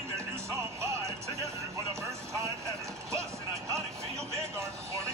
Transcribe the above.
Their new song live together for the first time ever. Plus, an iconic Video Vanguard performance.